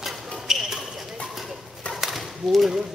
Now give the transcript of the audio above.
无咧，我。